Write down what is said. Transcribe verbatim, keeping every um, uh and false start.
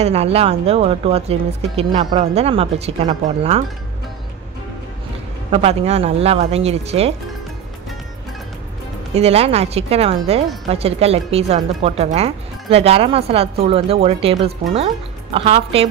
இது நல்லா வந்து ஒரு two R three மினிட்ஸ்க்கு கிண்ண அப்புறம் வந்து நம்ம இப்போ சிக்கனை போடலாம். இப்போ பார்த்திங்கன்னா நல்லா வதங்கிருச்சு. இதில் நான் சிக்கனை வந்து வச்சுருக்க லெக் பீஸை வந்து போட்டுறேன். இதில் கரம் மசாலா தூள் வந்து ஒரு table spoon, half table.